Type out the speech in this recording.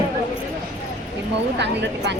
हे मऊ चांगलं ते पाणी.